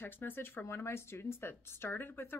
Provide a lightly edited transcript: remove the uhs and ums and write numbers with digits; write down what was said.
Text message from one of my students that started with the